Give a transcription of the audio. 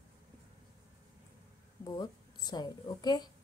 Both side. Okay.